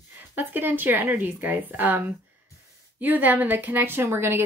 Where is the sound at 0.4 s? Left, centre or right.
Right.